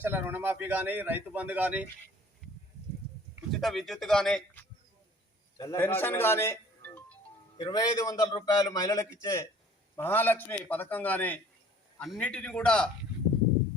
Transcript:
లక్షల రుణమాఫీ కానీ, రైతు బంధు కానీ, ఉచిత విద్యుత్ కానీ, పెన్షన్ కానీ, 2500 రూపాయలు మహిళలకు ఇచ్చే మహాలక్ష్మి పథకం కానీ అన్నిటిని కూడా.